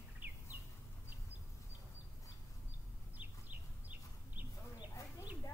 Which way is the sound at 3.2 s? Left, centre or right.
Right.